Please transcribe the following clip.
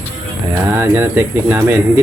Ayan, yan ang technique namin. Hindi